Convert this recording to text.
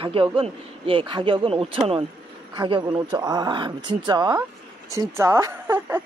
가격은, 예, 가격은 5,000원. 가격은 5,000원. 아, 진짜? 진짜?